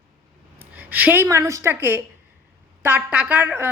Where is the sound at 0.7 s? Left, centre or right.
Right.